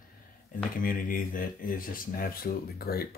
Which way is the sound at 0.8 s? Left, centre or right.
Left.